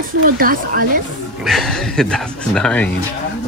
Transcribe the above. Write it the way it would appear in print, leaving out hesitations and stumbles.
Nur das alles? Das, nein.